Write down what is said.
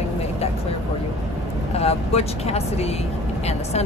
Made that clear for you. Butch Cassidy and the